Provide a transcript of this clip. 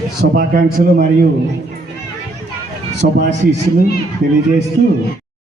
శుభాకాంక్షలు మరియు శుభాశీస్సులు తెలియజేస్తూ.